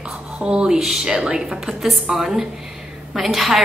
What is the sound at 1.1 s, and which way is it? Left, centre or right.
Speech, right.